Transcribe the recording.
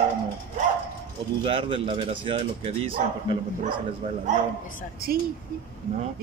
O dudar de la veracidad de lo que dicen, porque a lo mejor ya se les va el avión. Exacto. Sí. ¿No?